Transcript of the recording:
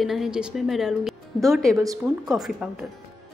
लेना है, जिसमें मैं डालूंगी 2 tablespoon coffee powder.